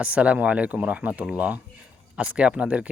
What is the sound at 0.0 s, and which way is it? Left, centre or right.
Speech, right.